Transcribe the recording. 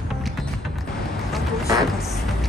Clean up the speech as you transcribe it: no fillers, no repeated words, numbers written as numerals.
Argo Isukas.